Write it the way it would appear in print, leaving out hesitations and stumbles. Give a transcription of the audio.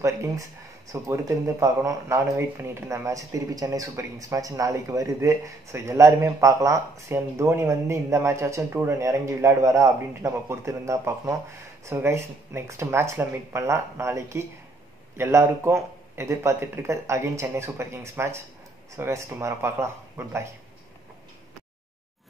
Kings. So பொறுத்திருந்து பார்க்கணும். நானும் வெயிட் பண்ணிகிட்டு இருந்தேன் மேட்ச். திருப்பி சென்னை super Kings match நாளைக்கு வருது. ஸோ எல்லாருமே பார்க்கலாம். சேம் தோனி வந்து இந்த மேட்சாச்சும் 2 ரன் இறங்கி விளையாடுவாரா அப்படின்ட்டு நம்ம பொறுத்திருந்தால் பார்க்கணும். So guys, next மேட்ச்சில் மீட் பண்ணலாம். நாளைக்கு எல்லாருக்கும் எதிர்பார்த்துட்டு இருக்க again Chennai Super Kings match. So guys, tomorrow பார்க்கலாம். Good bye.